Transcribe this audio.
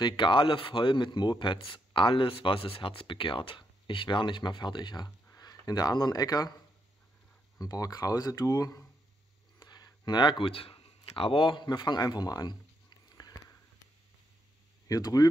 Regale voll mit Mopeds, alles, was das Herz begehrt. Ich wäre nicht mehr fertig. Ja. In der anderen Ecke ein paar Krause du. Na gut, aber wir fangen einfach mal an. Hier drüben.